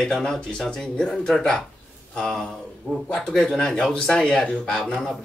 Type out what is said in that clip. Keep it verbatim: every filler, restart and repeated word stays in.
न झिस चाहिँ निरन्तरता गु क्वाटुके जुना न्याउजुसा या भावना न।